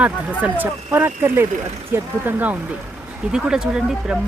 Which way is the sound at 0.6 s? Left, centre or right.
Right.